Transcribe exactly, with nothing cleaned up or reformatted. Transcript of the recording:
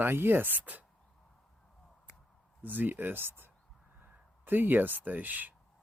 Jest. Sie ist. Ty jesteś.